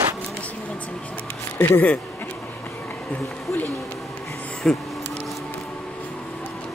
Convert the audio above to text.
Misschien mensen niks. Cool niet.